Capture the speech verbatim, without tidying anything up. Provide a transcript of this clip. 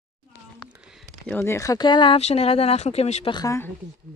יורדים, חכה לאב שנרד אנחנו כמשפחה.